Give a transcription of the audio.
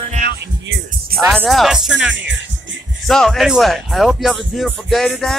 Turnout in years. I know. Best turnout in years. So anyway, I hope you have a beautiful day today.